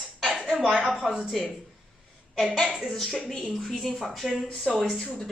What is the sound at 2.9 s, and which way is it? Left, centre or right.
Speech, centre.